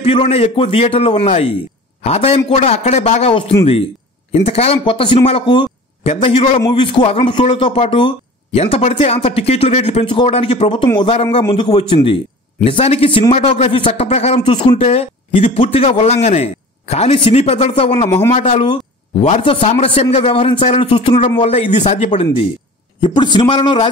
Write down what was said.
ఏపీలోనే ఎక్కువ థియేటర్లు ఉన్నాయి. ఆదాయం కూడా అక్కడే బాగా వస్తుంది. ఇంతకాలం కొత్త సినిమాలకు, పెద్ద హీరోల మూవీస్కు అదనపు షోలతో పాటు ఎంత పడితే అంత టికెట్ల రేట్లు పెంచుకోవడానికి ప్రభుత్వం ఉదారంగా ముందుకు వచ్చింది. నిజానికి సినిమాటోగ్రఫీ చట్ట ప్రకారం చూసుకుంటే ఇది పూర్తిగా ఉల్లంఘనే. కానీ సినీ పెద్దలతో ఉన్న మొహమాటాలు, వారితో సామరస్యంగా వ్యవహరించాలని చూస్తుండడం వల్ల ఇది సాధ్యపడింది. ఇప్పుడు సినిమాలను